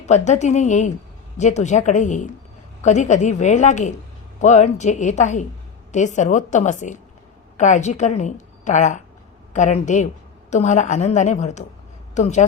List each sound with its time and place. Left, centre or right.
0.0 s a woman's voice: left